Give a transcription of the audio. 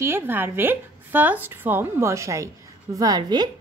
ভার্বের first form বসাই, ভার্বের।